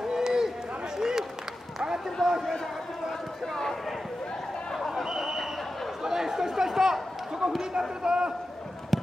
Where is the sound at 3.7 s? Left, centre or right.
Centre.